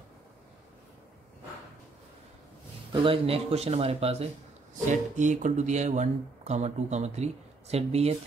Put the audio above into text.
तो guys next question हमारे पास है, set A equal to दिया है 1, 2, 3, सेट बी है।